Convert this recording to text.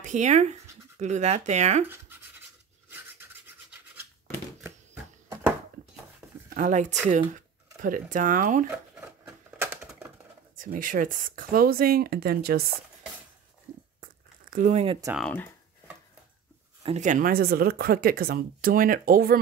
Here, glue that there. I like to put it down to make sure it's closing and then just gluing it down. And again, mine is a little crooked because I'm doing it over.